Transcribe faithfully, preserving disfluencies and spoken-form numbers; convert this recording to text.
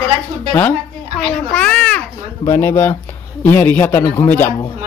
हाँ बने बा यहाँ रिहा तन घूमे जाबो।